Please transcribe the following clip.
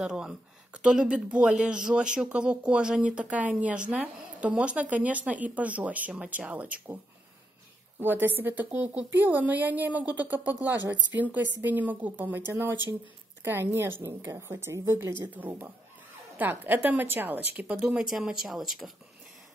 Сторон. Кто любит более жестче, у кого кожа не такая нежная, то можно, конечно, и пожестче мочалочку. Вот, я себе такую купила, но я не могу только поглаживать, спинку я себе не могу помыть. Она очень такая нежненькая, хоть и выглядит грубо. Так, это мочалочки, подумайте о мочалочках.